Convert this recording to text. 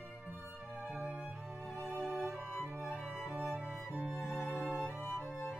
(no speech)